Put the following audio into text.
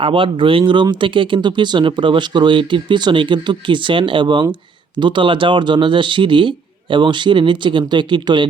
আবার drawing room থেকে কিন্তু পিছনে প্রবেশ করবো। এটির পিছনে কিন্তু কিচেন এবং দোতলা যাওয়ার জন্য যে সিঁড়ি এবং সিঁড়ির নিচে কিন্তু একটি টয়লেট।